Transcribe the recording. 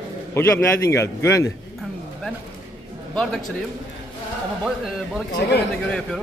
Hocam nereden geldin? Gönen'de. Ben Bardakçılıyım ama Balıkesir Gönen'de görev yapıyorum.